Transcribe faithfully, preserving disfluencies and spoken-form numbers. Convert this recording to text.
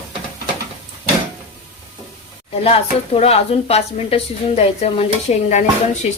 त्याला असं थोडं अजून पाच मिनिटं शिजून द्यायचं, म्हणजे शेंगदाणे पण शिज.